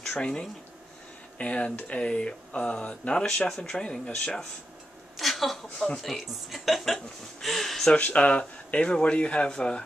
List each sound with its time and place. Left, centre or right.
0.0 s speech: centre
1.4 s speech: left
3.4 s speech: centre
5.1 s a sound: centre
6.0 s speech: centre
8.0 s speech: left